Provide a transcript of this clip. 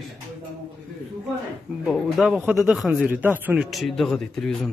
دا به خو د خنزیري دا څونه چې دغه دی تلویزیون.